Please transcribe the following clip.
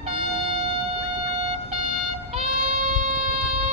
(no speech)